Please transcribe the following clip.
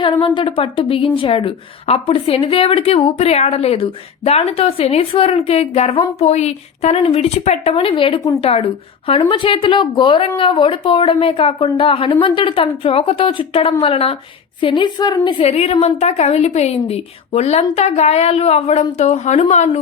హనుమంతుడు పట్టు బిగించాడు. అప్పుడు శనిదేవుడికి ఊపిరి ఆడలేదు. దానితో శనీశ్వరునికి గర్వం పోయి తనని విడిచిపెట్టమని వేడుకుంటాడు. హనుమ చేతిలో ఘోరంగా ఓడిపోవడమే కాకుండా హనుమంతుడు తన చోకతో చుట్టడం వలన శనీశ్వరుని శరీరమంతా కమిలిపోయింది. ఒళ్ళంతా గాయాలు అవ్వడంతో హనుమ,